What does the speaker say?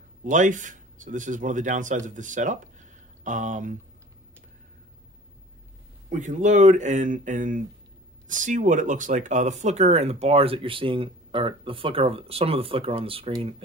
Life. So this is one of the downsides of this setup. We can load and see what it looks like. The flicker and the bars that you're seeing are the flicker of some of the flicker on the screen.